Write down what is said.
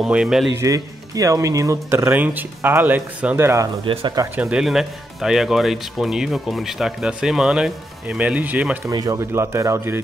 MLG, e é o menino Trent Alexander-Arnold. Essa cartinha dele, né, tá aí agora aí disponível como destaque da semana, MLG, mas também joga de lateral direito.